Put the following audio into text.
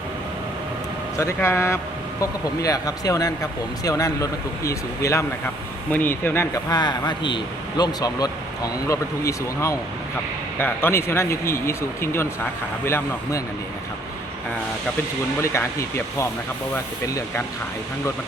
สวัสดีครับพบกับผมอีกแล้วครับเซี่ยวนั่นครับผมเซี่ยวนั่นรถบรรทุกอีซูบุรีรัมย์นะครับมื้อนี้เซี่ยวนั่นกับผ้ามาที่โรงซ่อมรถของรถบรรทุกอีซูของเฮานะครับก็ตอนนี้เซี่ยวนั่นอยู่ที่อีซูคิงยนต์สาขาบุรีรัมย์นอกเมืองนั่นเองนะครับ ก็เป็นศูนย์บริการที่เพียบพร้อมนะครับเพราะว่าจะเป็นเรื่องการขายทั้งรถบรร